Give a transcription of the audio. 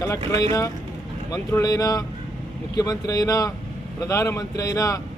Collector అయినా, మంత్రులైనా, ముఖ్యమంత్రి అయినా, ప్రధానమంత్రి అయినా.